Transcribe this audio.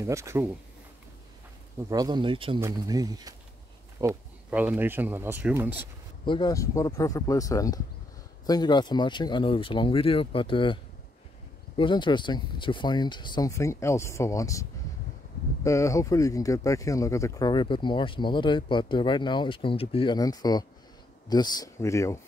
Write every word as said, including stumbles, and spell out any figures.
That's cool. Rather nature than me. Oh, rather nature than us humans. Well guys, what a perfect place to end. Thank you guys for watching. I know it was a long video, but uh, it was interesting to find something else for once. Uh, hopefully you can get back here and look at the quarry a bit more some other day, but uh, right now it's going to be an end for this video.